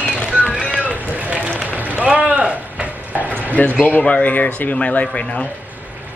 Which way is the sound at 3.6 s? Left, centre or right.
Left.